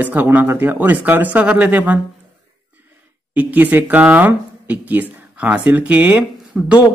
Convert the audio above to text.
इसका गुणा कर दिया, और इसका और इसका कर लेते अपन। 21 एकम 21, हासिल के 2।